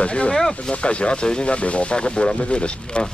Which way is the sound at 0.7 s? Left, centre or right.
Left.